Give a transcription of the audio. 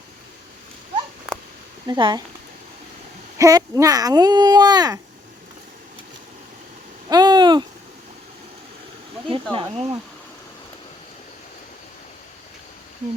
ไม่ใช่ เห็ดหง่างัว เออ เห็ดหง่างัว นี่